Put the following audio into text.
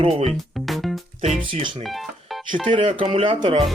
Type-C-шний. 4 акумулятора.